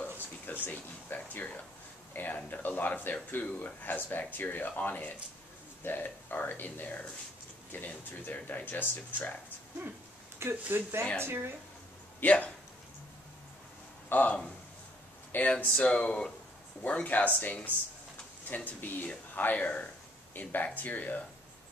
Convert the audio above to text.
Because they eat bacteria. And a lot of their poo has bacteria on it that are in their, get in through their digestive tract. Good bacteria? Yeah. And so worm castings tend to be higher in bacteria.